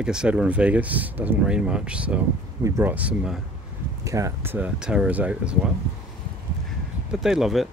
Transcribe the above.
Like I said, we're in Vegas. Doesn't rain much, so we brought some cat towers out as well. But they love it.